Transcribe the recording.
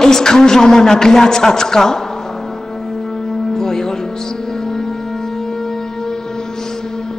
Այսքան ժամանակ լացած կա։ Վայ, Արուս։